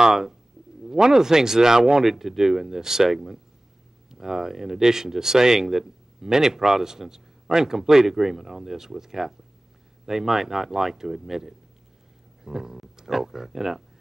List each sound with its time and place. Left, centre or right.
0.0 s speech: centre